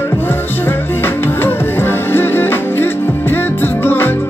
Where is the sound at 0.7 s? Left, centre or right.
Left.